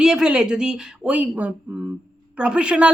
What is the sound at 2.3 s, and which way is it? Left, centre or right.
Speech, right.